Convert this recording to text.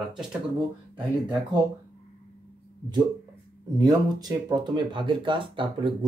চেষ্টা করব। তাহলে দেখো, নিয়ম হচ্ছে প্রথমে ভাগের কাজ, তারপরে।